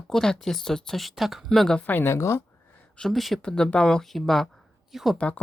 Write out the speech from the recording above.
Akurat jest to coś tak mega fajnego, żeby się podobało chyba i chłopakom.